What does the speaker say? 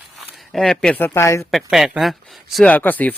เปลี่ยนสไตล์แปลกๆนะ เสื้อก็สี